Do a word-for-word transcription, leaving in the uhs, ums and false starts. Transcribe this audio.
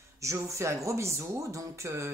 Je vous fais un gros bisou. Donc, euh,